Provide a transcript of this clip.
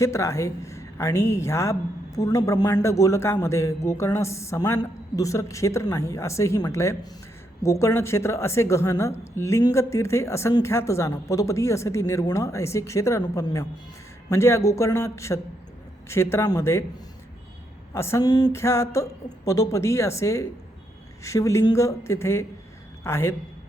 क्षेत्र आहे आणि ह्या पूर्ण ब्रह्मांड गोलकामध्ये गोकर्ण समान दुसरं क्षेत्र नाही असेही म्हटलं आहे. गोकर्ण क्षेत्र असे गहन, लिंग तीर्थे असंख्यात जाण, पदोपदी असती निर्गुण, ऐसे क्षेत्र अनुपम्य. म्हणजे या गोकर्ण क्षेत्रामध्ये असंख्यात पदोपदी असे शिवलिंग तिथे आहेत.